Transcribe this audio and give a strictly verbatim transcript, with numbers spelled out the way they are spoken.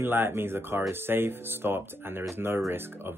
Green light means the car is safe, stopped, and there is no risk of